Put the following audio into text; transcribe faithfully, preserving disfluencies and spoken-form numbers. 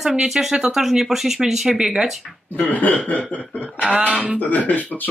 Co mnie cieszy, to to, że nie poszliśmy dzisiaj biegać. Um, Wtedy byś.